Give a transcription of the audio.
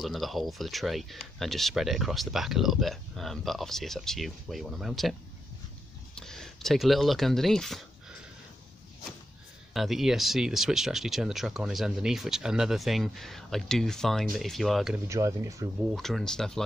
Another hole for the tray and just spread it across the back a little bit, but obviously it's up to you where you want to mount it. Take a little look underneath. The ESC, the switch to actually turn the truck on, is underneath, which another thing I do find that if you are going to be driving it through water and stuff like